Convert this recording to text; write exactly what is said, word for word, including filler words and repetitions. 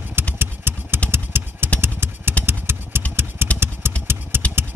(no speech)